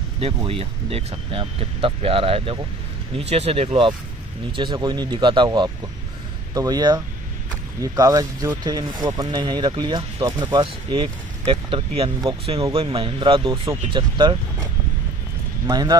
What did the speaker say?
देखो भैया देख सकते हैं आप कितना प्यारा है। देखो नीचे से देख लो आप, नीचे से कोई नहीं दिखाता होगा आपको। तो भैया ये कागज़ जो थे इनको अपन ने यहीं रख लिया। तो अपने पास एक ट्रैक्टर की अनबॉक्सिंग हो गई, महिंद्रा 275, महिंद्रा।